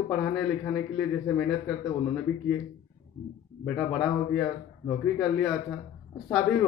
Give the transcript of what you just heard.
पढ़ाने लिखाने के लिए जैसे मेहनत करते उन्होंने भी किए। बेटा बड़ा हो गया, नौकरी कर लिया, अच्छा, शादी भी।